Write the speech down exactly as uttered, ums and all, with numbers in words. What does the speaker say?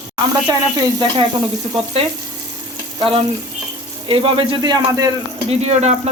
আমরা চাই না ফেস দেখায় কোনো কিছু করতে, কারণ এইভাবে যদি আমাদের ভিডিওটা আপনার।